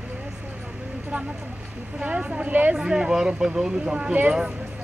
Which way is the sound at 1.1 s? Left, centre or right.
Right.